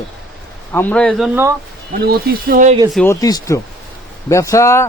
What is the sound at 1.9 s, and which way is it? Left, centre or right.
Speech, right.